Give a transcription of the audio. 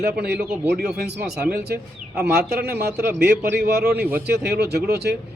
પણ એ લોકો બોડી ઓફેન્સમાં સામેલ છે. આ માત્ર ને માત્ર બે પરિવારોની વચ્ચે થયેલો ઝઘડો છે.